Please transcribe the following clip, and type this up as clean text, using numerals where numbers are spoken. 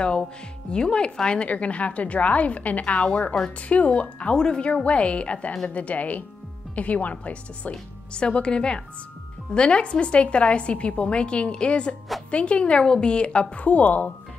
So you might find that you're gonna have to drive an hour or two out of your way at the end of the day if you want a place to sleep. So book in advance. The next mistake that I see people making is thinking there will be a pool.